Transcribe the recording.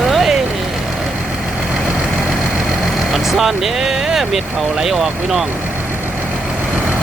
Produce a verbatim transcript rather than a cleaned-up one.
ย มันซ่อนเด้เม็ดเขาไหลออกพี่น้อง